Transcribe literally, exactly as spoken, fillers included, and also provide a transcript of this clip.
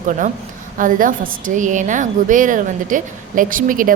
இருக்கணும். அதுதான் ஃபஸ்ட்டு. ஏன்னா குபேரர் வந்துட்டு லக்ஷ்மி கிட்ட.